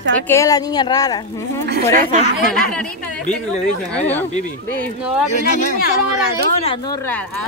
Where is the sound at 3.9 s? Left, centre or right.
Centre.